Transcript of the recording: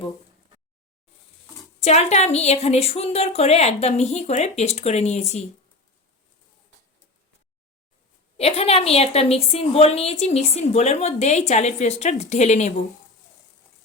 চালটা আমি এখানে সুন্দর করে একদম মিহি করে পেস্ট করে নিয়েছি। এখানে আমি একটা মিক্সিং বোল নিয়েছি। মিক্সিং বোলের মধ্যে এই চালের পেস্টটা ঢেলে নেব।